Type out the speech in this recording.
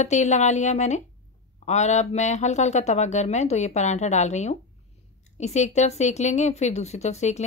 तेल लगा लिया मैंने और अब मैं हल्का हल्का तवा गर्म है तो ये पराठा डाल रही हूँ। इसे एक तरफ सेक लेंगे, फिर दूसरी तरफ सेक लेंगे।